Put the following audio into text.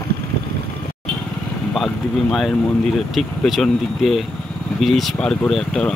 বাগদেবী মায়ের মন্দিরের ঠিক পেছন দিক দিয়ে ব্রিজ পার করে একটা